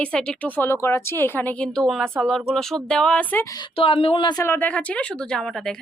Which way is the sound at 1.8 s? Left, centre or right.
Centre.